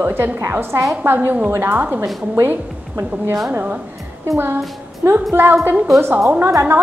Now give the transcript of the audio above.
Trên khảo sát bao nhiêu người đó thì mình không biết, mình không nhớ nữa. Nhưng mà nước lau kính cửa sổ nó đã nói.